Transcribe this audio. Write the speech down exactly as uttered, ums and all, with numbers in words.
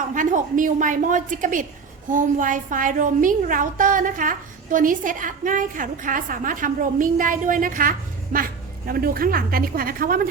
สองพันหก MU MIMO Gigabit Home Wi-Fi Roaming Router นะคะ ตัวนี้set up ง่ายค่ะ ลูกค้าสามารถทำ roaming ได้ด้วยนะคะ มา เรามาดูข้างหลังกันดีกว่านะคะว่ามัน